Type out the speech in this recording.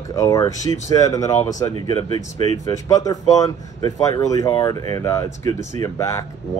or a sheep's head, and then all of a sudden you get a big spadefish. But they're fun, they fight really hard, and it's good to see them back